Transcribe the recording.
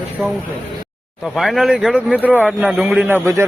તો ફાઇનલી ખેડૂત મિત્રો, આજના ડુંગળીના બજાર.